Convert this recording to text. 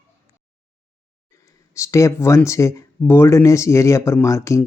Step 1 છે boldness area પર marking.